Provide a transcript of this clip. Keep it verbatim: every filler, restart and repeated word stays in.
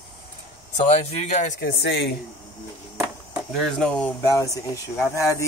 So as you guys can see, there's no balancing issue. I've had these.